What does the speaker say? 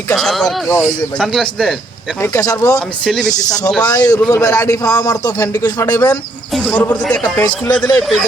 সারবো আর কি। ও, ওই যে ভাই। সানগ্লাস দে এখন। ভিক্ষা সারবো। আমি সেলিব্রিটি। সবাই রুবেল ভাইয়ের আইডি পাওয়া আমার তো ফ্রেন্ড রিকোয়েস্ট পাঠাইবেন। পরবর্তীতে একটা পেজ খুলে দিলে এই পেজে।